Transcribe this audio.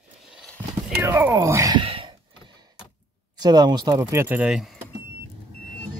Joj. Sedamo u staro prijatelja i.